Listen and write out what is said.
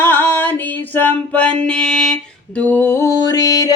ಸಂಪನ್ನೆ ದೂರಿರ.